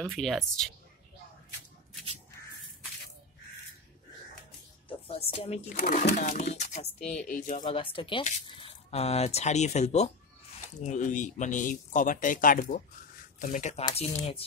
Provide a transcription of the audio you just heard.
আমি ফিরে আসছি। তো ফার্স্টে আমি কি করবো না, আমি ফার্স্টে এই জবা গাছটাকে ছাড়িয়ে ফেলবো, মানে এই কভারটায় কাটবো। তো আমি একটা কাঁচি নিয়েছি।